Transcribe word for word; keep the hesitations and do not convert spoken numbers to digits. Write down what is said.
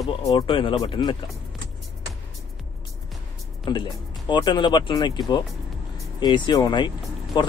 അപ്പോൾ ഓട്ടോ എന്നുള്ള ബട്ടൺ നിൽക്കാം. കണ്ടില്ലേ, ഓട്ടോ എന്നുള്ള ബട്ടൺ ഞെക്കിയപ്പോൾ എ സി ഓണായി. പുറത്ത്.